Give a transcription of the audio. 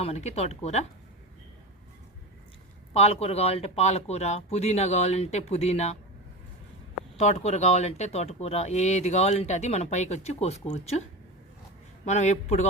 మనకి తోటకూర, పాలకూర కావాలంటే పాలకూర, పుదీనా కావాలంటే పుదీనా, తోటకూర కావాలంటే తోటకూర, ఏది కావాలంటే అది మనం పైకి వచ్చి కోసుకోవచ్చు. మనం ఎప్పుడు.